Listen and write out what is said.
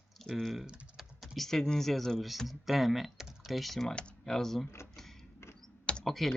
İstediğinizi yazabilirsiniz. Deneme HTML yazdım. OK.